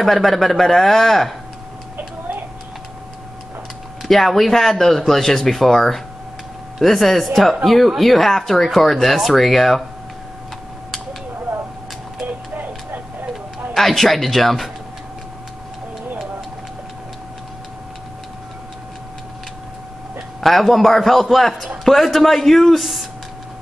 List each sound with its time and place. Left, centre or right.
0.0 s speech: centre
2.0 s a sound: right
4.1 s speech: centre
12.3 s tick-tock: right
13.7 s speech: centre
20.3 s speech: centre